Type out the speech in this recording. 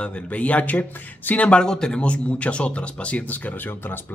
Del VIH. Sin embargo, tenemos muchas otras pacientes que recibieron trasplantes.